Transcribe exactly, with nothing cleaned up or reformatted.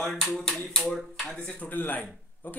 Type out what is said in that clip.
One, two, three, four, and this is total nine. Okay.